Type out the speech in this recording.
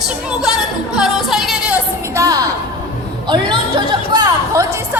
침묵하는 우파로 살게 되었습니다. 언론 조작과 거짓.